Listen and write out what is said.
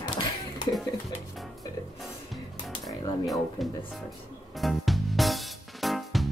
Alright, let me open this first.